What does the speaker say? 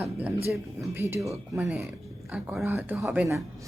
ভাবলাম যে ভিডিও মানে আর করা হয়তো হবে না।